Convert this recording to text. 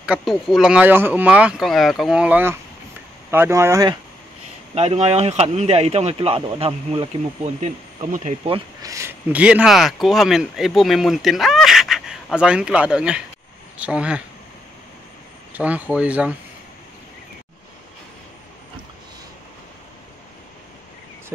Ka tu khu langa jong hi um a, ka ngong langa. Lai dunga jong hi. Lai dunga jong hi khat um dia, itong ka kilah doh dam, mu la kimu pon tin, ka mu thei pon. Gin ha, ko ha min, ei bu me mun tin. Ajang hin kilah doh nge. Chong he. Chong he khoi jang.